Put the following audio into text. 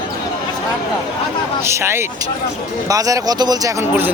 60। বাজারে কত বলছে এখন পর্যন্ত?